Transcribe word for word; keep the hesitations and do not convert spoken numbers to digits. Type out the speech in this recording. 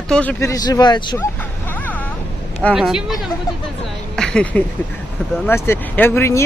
Тоже переживает, что... Ага. А чим ви там будете зайняті? Да, Настя, я говорю, нет.